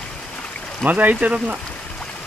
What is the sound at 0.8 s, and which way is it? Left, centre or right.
Speech, right.